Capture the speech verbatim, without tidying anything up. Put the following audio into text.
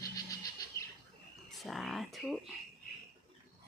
สาธุ